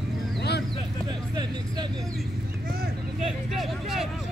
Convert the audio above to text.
Run. Step, step, step, step, step, step, step.